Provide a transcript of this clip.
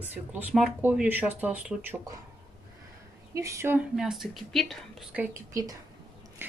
Свеклу с морковью, еще остался лучок. И все, мясо кипит, пускай кипит.